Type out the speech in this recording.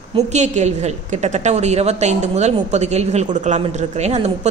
முக்கிய கேள்விகள் கிட்டத்தட்ட ஒரு 25 முதல் 30 கேள்விகள் கொடுக்கலாம் என்று இருக்கிறேன். அந்த 30